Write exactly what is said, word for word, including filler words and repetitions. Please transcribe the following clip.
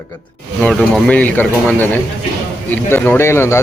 ನೋಡ್ರಿ, ಮಮ್ಮಿ ಇಲ್ಲಿ ಕರ್ಕೊಂಬಂದೇನೆ. ಇಂಥ ನೋಡೇ ಇಲ್ಲ.